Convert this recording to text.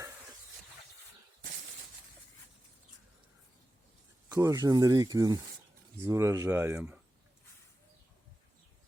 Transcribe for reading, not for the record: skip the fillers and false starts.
Кожен рік він з урожаєм.